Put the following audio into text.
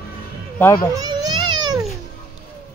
Bye bye.